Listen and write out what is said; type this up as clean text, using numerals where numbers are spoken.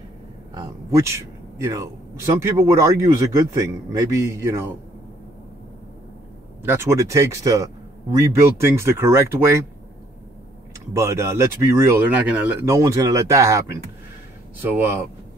Which, you know, some people would argue is a good thing. Maybe, you know, that's what it takes to rebuild things the correct way. But let's be real, they're not going to no one's going to let that happen. So,